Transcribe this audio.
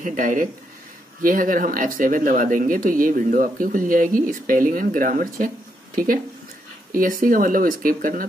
Direct. ये अगर हम F7 दबा देंगे तो ये विंडो आपकी खुल जाएगी, spelling and grammar check, ठीक है। ESC का मतलब स्किप करना।